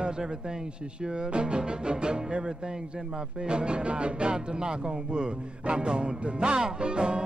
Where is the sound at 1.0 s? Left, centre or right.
Right.